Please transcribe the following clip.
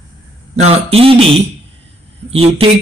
Now ED, you take